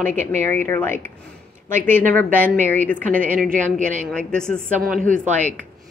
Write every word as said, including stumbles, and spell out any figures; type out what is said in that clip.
To get married, or like, like they've never been married is kind of the energy I'm getting. Like this is someone who's like